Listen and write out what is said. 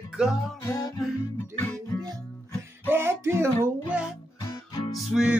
Sweet.